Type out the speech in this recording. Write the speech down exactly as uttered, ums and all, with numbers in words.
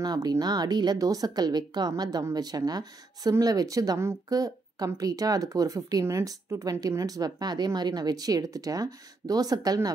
அப்படின்னா அடியில் தோசைக்கல் வைக்காமல் தம் வச்சேங்க. சிம்மில் வச்சு தம்க்கு கம்ப்ளீட்டாக அதுக்கு ஒரு fifteen minutes to twenty minutes வைப்பேன். அதே மாதிரி நான் வச்சு எடுத்துட்டேன். தோசைக்கல் நான்.